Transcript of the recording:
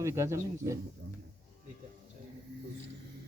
Gaza.